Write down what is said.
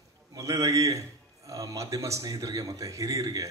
ಮೊದಲನೇದಾಗಿ ಮಾಧ್ಯಮ ಸ್ನೇಹಿತರಿಗೆ ಮತ್ತು ಹಿರಿಯರಿಗೆ.